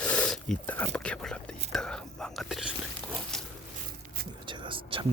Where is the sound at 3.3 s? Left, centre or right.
Centre.